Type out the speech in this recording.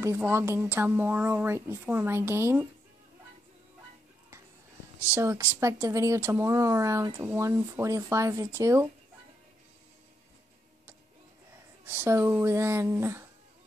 Be vlogging tomorrow right before my game. So expect a video tomorrow around 1:45 to 2. So then.